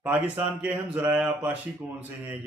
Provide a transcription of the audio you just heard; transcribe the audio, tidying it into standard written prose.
पाकिस्तान के अहम ज़राए आबपाशी कौन से हैं?